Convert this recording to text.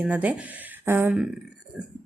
ചെയ്യുന്നത്.